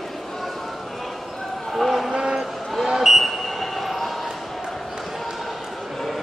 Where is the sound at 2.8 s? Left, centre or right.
Centre.